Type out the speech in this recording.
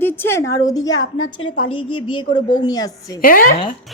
দিচ্ছেন, আর ওদিকে আপনার ছেলে পালিয়ে গিয়ে বিয়ে করে বউ নিয়ে আসছে। হ্যাঁ।